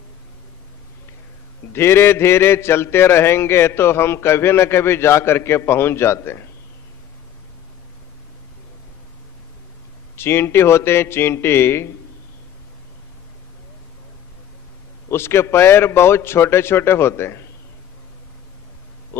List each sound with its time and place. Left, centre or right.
1.7 s a man's voice: left
10.1 s a man's voice: left
15.0 s a man's voice: left